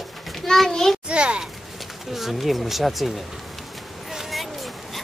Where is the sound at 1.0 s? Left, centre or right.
Centre.